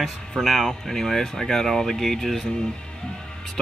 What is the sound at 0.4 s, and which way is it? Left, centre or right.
Speech, centre.